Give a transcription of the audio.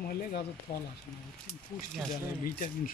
হলে গাছের ফল আসে না, বুঝছেন? পুষ্টি দেওয়া, ভিটামিন।